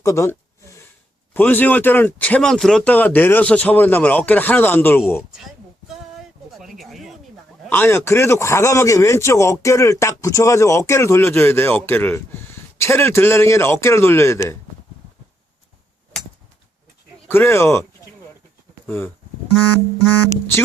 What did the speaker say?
거든. 본스윙 할 때는 채만 들었다가 내려서 쳐버린단 말이야. 어깨를 하나도 안 돌고. 잘 못 갈 것 같은 두려움이 많아. 아니야. 그래도 과감하게 왼쪽 어깨를 딱 붙여가지고 어깨를 돌려줘야 돼. 어깨를. 채를 들려는 게 아니라 어깨를 돌려야 돼. 그래요. 어. 지금.